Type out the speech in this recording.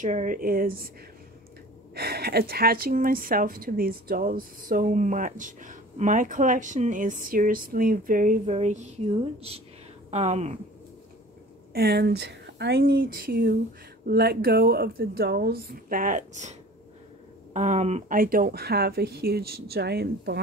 Is attaching myself to these dolls so much. My collection is seriously very, very huge. And I need to let go of the dolls that I don't have a huge giant bond.